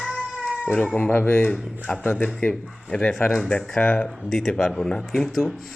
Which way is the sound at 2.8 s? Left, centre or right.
Centre.